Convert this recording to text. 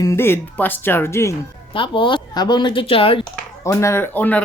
Indeed, fast charging. Tapos, habang nagcha-charge, on na.